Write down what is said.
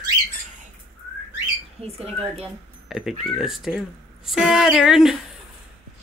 He's gonna go again. I think he is too. Saturn.